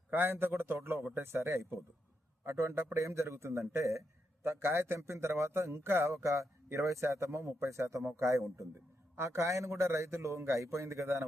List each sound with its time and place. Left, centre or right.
0.1 s a man's voice: right
2.4 s a man's voice: right
3.0 s a man's voice: right
9.1 s a man's voice: right